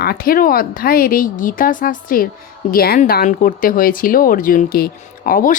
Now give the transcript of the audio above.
18 অধ্যায়ের এই গীতা শাস্ত্রের জ্ঞান দান করতে হয়েছিল অর্জুনকে।